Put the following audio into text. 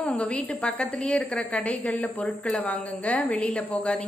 உங்கள் வீட்டு பக்கத்துலேயே இருக்கிற கடைகளில் பொருட்களை வாங்குங்க, வெளியில் போகாதீங்க.